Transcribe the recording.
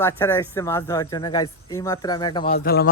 বাচ্চারা এসেছে মাছ ধরার জন্য। গাইস, এইমাত্র আমি একটা মাছ ধরলাম।